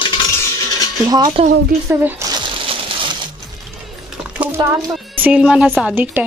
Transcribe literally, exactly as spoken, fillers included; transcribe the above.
भात हो गई सब उतार तो सील मन है शादी के।